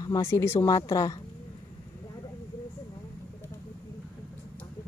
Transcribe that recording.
Masih di Sumatera.